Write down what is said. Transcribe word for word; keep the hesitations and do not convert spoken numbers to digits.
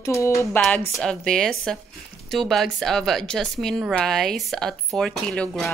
Two bags of this. Two bags of jasmine rice at four kilograms.